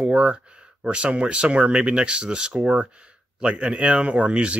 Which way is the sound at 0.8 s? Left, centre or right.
Right.